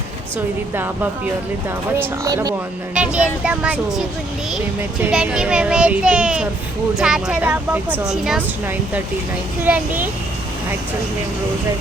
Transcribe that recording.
So ఇది dhaba, purely dhaba, చాలా బాగుందండి. చూడండి ఎంత మంచిగా ఉంది. మేమైతే చూడండి, మేమైతే waiting for food అనమాట. చాచా దాబాకు it's వచ్చినాం. ఆల్మోస్ట్ 9:39. చూడండి. యాక్చువల్ మేము రోజు.